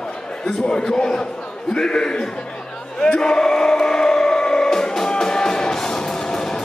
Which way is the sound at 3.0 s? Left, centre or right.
Centre.